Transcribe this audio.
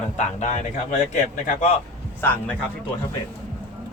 ต่างๆได้นะครับเราจะเก็บนะครับก็สั่งนะครับที่ตัวแท็บเล็ต